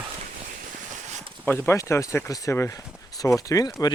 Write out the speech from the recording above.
Ось бачите, ось цей красивий сорт. Він.